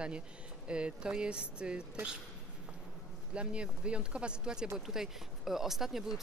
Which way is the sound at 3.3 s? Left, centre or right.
Centre.